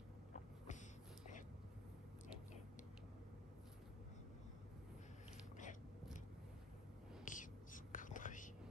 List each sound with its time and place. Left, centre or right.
7.2 s whispering: left